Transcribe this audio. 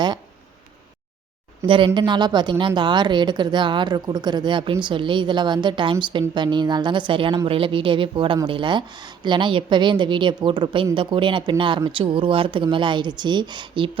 இந்த 2 நாளாக பார்த்தீங்கன்னா இந்த ஆர்டர் எடுக்கிறது, ஆர்டர் கொடுக்குறது அப்படின்னு சொல்லி இதில் வந்து டைம் ஸ்பெண்ட் பண்ணினால தாங்க சரியான முறையில் வீடியோவே போட முடியல. இல்லைனா எப்போவே இந்த வீடியோ போட்டிருப்பேன். இந்த கூடையை நான் பின்ன ஆரம்பித்து ஒரு வாரத்துக்கு மேலே ஆயிடுச்சு. இப்போ.